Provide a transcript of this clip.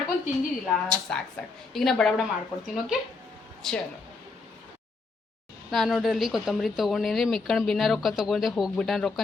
ಮಾಡ್ಕೊಂಡು ತಿಂದಿದ್ದಿಲ್ಲ, ಸಾಕು ಸಾಕು. ಈಗ ನಾ ಬಡ ಬಡ ಮಾಡ್ಕೊಡ್ತೀನಿ. ಓಕೆ, ಚಲೋ. ನಾನು ನೋಡ್ರಿ ಅಲ್ಲಿ ಕೊತ್ತಂಬರಿ ತೊಗೊಂಡೇನಿ. ಮಿಕ್ಕಣ ಬಿನ ರೊಕ್ಕ ತೊಗೊಂಡೆ ಹೋಗ್ಬಿಟ್ಟಾನ ರೊಕ್ಕ.